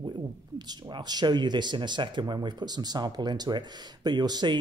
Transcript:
I'll show you this in a second when we've put some sample into it, but you'll see